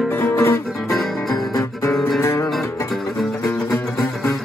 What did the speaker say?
(no speech)